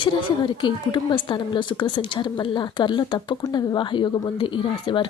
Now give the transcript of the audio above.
మేషరాశి వారికి కుటుంబ స్థానంలో శుక్ర సంచారం వల్ల త్వరలో తప్పకుండా వివాహ యోగం ఉంది. ఈ రాశి వారు.